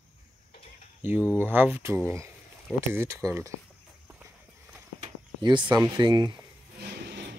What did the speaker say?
You have to, what is it called? Use something.